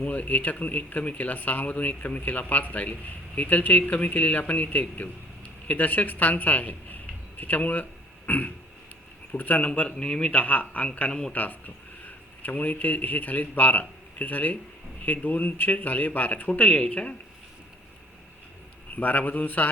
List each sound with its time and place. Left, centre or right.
0.0 s speech: left
9.6 s speech: left
10.3 s speech: left
11.1 s speech: centre
12.0 s speech: left
16.5 s speech: left
18.9 s speech: left